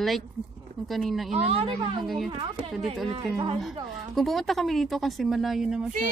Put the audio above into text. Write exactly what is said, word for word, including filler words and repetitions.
Lake. Yung kaninang inano namin hanggang yun. So, dito ulit kami. Kung pumunta kami dito kasi malayo na masyado.